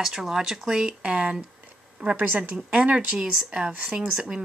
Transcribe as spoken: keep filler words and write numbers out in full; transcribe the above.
astrologically and representing energies of things that we